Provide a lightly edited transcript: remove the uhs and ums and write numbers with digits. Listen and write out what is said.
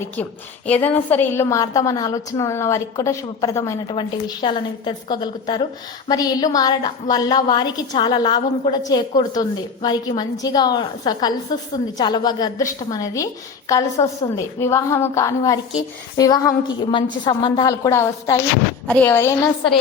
ఏదైనా సరే ఇల్లు మారుతామనే ఆలోచన ఉన్న వారికి కూడా శుభప్రదమైనటువంటి విషయాలు అనేవి తెలుసుకోగలుగుతారు. మరి ఇల్లు మారడం వల్ల వారికి చాలా లాభం కూడా చేకూరుతుంది. వారికి మంచిగా కలిసి వస్తుంది. చాలా బాగా అదృష్టం అనేది కలిసి వస్తుంది. వివాహం కాని వారికి వివాహంకి మంచి సంబంధాలు కూడా వస్తాయి. మరి ఎవరైనా సరే.